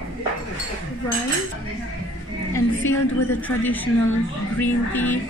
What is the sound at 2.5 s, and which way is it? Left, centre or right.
A woman's voice, centre.